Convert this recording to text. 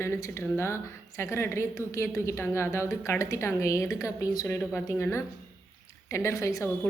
நினச்சிட்டு இருந்தா செக்ரட்டரியை தூக்கிட்டாங்க, அதாவது கடத்திட்டாங்க. எதுக்கு அப்படின்னு சொல்லிட்டு பார்த்தீங்கன்னா டெண்டர் ஃபைல்ஸ் அவ.